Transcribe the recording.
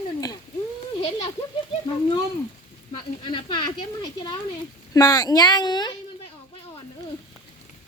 เห็นแล้วเก็บเก็บเก็บ มักยม มาอันน่ะป่าเก็บมาให้เจ๊เล้าเนี่ย หมากยัง มันไปออกไปอ่อนเออ